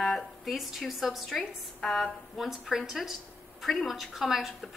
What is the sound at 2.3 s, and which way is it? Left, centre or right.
A woman's voice, centre.